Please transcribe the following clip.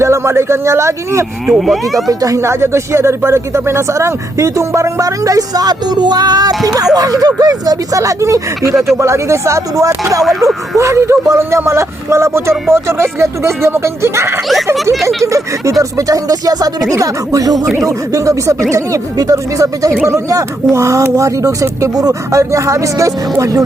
Dalam ada ikannya lagi nih. Coba kita pecahin aja guys ya, daripada kita penasaran. Hitung bareng-bareng guys. 1, 2, 3. Waduh guys, nggak bisa lagi nih. Kita coba lagi guys. 1, 2, 3. Waduh, waduh, balonnya malah bocor-bocor guys. Lihat tuh guys, dia mau kencing. Ah, ya kencing, kencing guys. Kita harus pecahin guys ya. 1, 2, 3. Waduh, waduh, dia nggak bisa pecah nih. Kita harus bisa pecahin balonnya. Wah, waduh, saya keburu airnya habis guys. Waduh.